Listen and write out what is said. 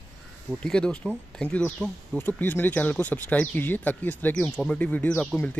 तो ठीक है दोस्तों, thank you दोस्तों। दोस्तों प्लीज़ मेरे चैनल को सब्सक्राइब कीजिए ताकि इस तरह की इंफॉर्मेटिव वीडियोज़ आपको मिलती।